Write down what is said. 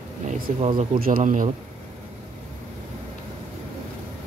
Neyse, fazla kurcalamayalım.